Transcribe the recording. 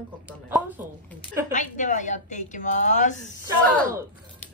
かったのよ。あ、そう。はい、ではやっていきます。チャオ。